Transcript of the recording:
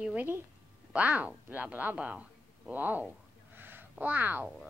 You ready? Wow, blah blah blah. Wow. Wow.